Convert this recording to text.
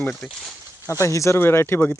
मिळते. आता ही जर व्हेरायटी बघितली.